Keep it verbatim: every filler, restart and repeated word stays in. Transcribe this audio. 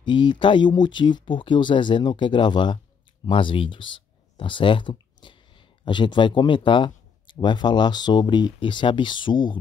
E tá aí o motivo porque o Zezé não quer gravar mais vídeos, tá certo? A gente vai comentar, vai falar sobre esse absurdo.